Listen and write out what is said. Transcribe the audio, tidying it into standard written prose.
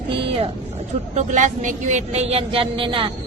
થી છૂટો ગ્લાસ મેક્યું એટલે યન જાનને ના.